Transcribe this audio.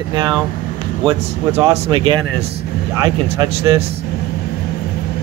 Now, what's awesome again is I can touch this.